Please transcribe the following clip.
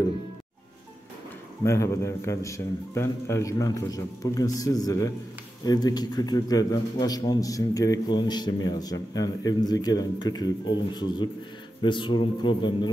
Merhaba değerli kardeşlerim, ben Ercüment Hoca. Bugün sizlere evdeki kötülüklerden ulaşmanız için gerekli olan işlemi yazacağım. Yani evinize gelen kötülük, olumsuzluk ve sorun problemleri.